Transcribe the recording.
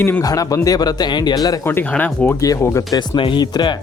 ನಿಮ್ಗೆ ಹಣ ಬಂದೇ ಬರುತ್ತೆ ಆ್ಯಂಡ್ ಎಲ್ಲರ ಅಕೌಂಟಿಗೆ ಹಣ ಹೋಗಿಯೇ ಹೋಗುತ್ತೆ ಸ್ನೇಹಿತರೆ.